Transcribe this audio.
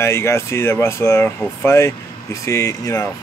You guys see the wrestler who fight. You see, you know.